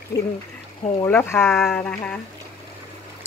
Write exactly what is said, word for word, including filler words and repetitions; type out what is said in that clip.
กินโหระพานะคะ